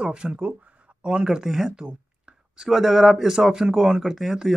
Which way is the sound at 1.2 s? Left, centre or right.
Centre.